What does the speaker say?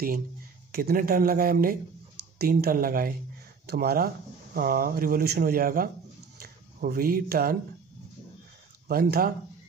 3। कितने टर्न लगाए हमने? 3 टर्न लगाए, तो हमारा रिवोल्यूशन हो जाएगा we turn 1 था।